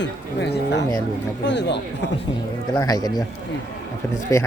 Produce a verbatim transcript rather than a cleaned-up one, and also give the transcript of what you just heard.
โอ้แม่ลูกครับ มันกำลังให้กันอยู่ เพิ่นสิไป